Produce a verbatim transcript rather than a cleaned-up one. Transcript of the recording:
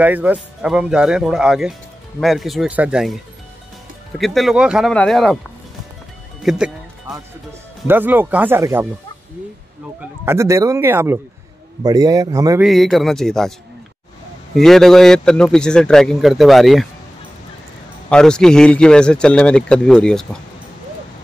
Guys बस अब हम जा रहे हैं थोड़ा आगे, मैं और किशु एक साथ जाएंगे। तो कितने लोगों का खाना बना रहे हैं यार आप? कितने? आठ से दस। दस लोग। कहाँ से आ रखे आप लोग? ये लोकल है। अच्छा, देहरादून के हैं आप लोग। बढ़िया यार, हमें भी यही करना चाहिए था आज। ये देखो, ये तन्नू पीछे से ट्रैकिंग करते हुए आ रही है और उसकी हील की वजह से चलने में दिक्कत भी हो रही है उसको।